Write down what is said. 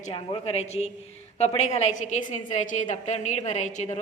आंघोळ करायची, कपडे घालायचे, केस विंचरायचे, दप्तर नीट भरायचे. दररोज.